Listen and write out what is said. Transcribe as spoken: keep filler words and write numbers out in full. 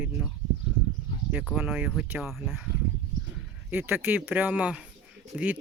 Видно, як воно його тягне. І такий прямо вітер.